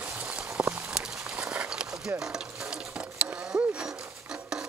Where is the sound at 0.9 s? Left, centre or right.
Centre.